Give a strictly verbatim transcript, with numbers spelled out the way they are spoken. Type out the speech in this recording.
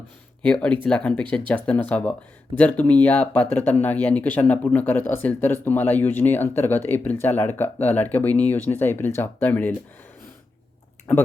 हे अडीच लाखांपेक्षा जास्त नसावं. जर तुम्ही या पात्रतांना, या निकषांना पूर्ण करत असेल तरच तुम्हाला योजनेअंतर्गत एप्रिलचा लाडका लाडक्या बहिणी योजनेचा एप्रिलचा हप्ता मिळेल. बघा.